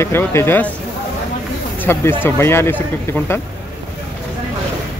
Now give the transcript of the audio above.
देख रहे हो तेजस 2642 रुपये प्रति क्विंटल।